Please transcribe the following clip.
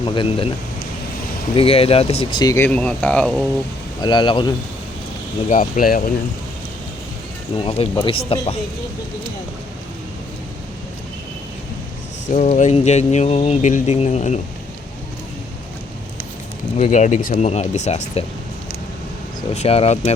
Maganda na. Hindi gaya dati, siksika yung mga tao. Alala ko nun. Nag-a-apply ako niyan. Nung ako'y barista pa. So, andyan yung building ng ano, regarding sa mga disaster. So, shout out.